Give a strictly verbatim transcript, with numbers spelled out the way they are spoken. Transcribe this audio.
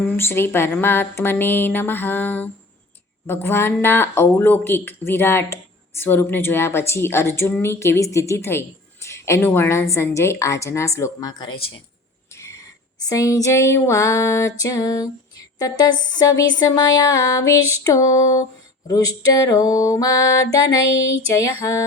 શ્રી પરમાત્મને નમઃ. ભગવાનના અલૌકિક વિરાટ સ્વરૂપને જોયા પછી અર્જુનની કેવી સ્થિતિ થઈ એનું વર્ણન સંજય આજના શ્લોકમાં કરે છે. સંજય ઉવાચ તતઃ સ વિસ્મયાવિષ્ટો હૃષ્ટરોમા ધનંજયઃ.